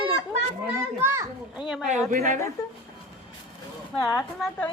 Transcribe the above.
અહીંયા મારા હાથમાં તો.